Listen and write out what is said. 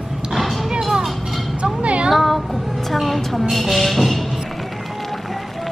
한 개가 적네요. 문어 곱창 전골.